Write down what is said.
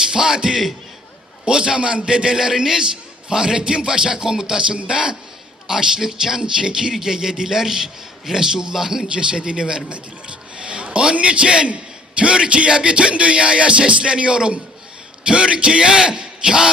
Fatih, o zaman dedeleriniz Fahrettin Paşa komutasında açlıktan çekirge yediler, Resulullah'ın cesedini vermediler. Onun için Türkiye, bütün dünyaya sesleniyorum. Türkiye.